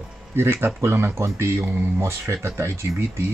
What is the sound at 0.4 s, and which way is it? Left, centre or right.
Speech, right.